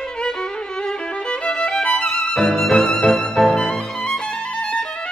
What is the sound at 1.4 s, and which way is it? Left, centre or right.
Music, left.